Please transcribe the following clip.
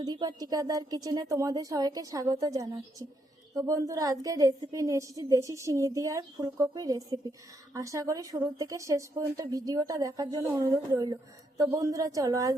সুদীপা টিকাদার কিচেনে তোমাদের সবাইকে স্বাগত জানাচ্ছি। তো বন্ধুরা, আজকে রেসিপি নিয়ে এসেছি দেশি শিঙি দিয়ে আর ফুলকপির রেসিপি। আশা করি শুরু থেকে শেষ পর্যন্ত ভিডিওটা দেখার জন্য অনুরোধ রইল। তো বন্ধুরা চলো।